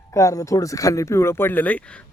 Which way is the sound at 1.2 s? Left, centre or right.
Left.